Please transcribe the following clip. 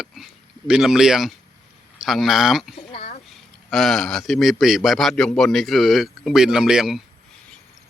บินลำเลียงทางน้ำ น้ ที่มีปีกใบพัดอยู่ข้างบนนี้คือเครื่องบินลำเลียง